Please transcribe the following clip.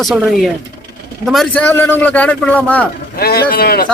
சொல்றீங்க. இந்த மாதிரி சேவல் வேணும் உங்களை கான்டாக்ட் பண்ணலாமா?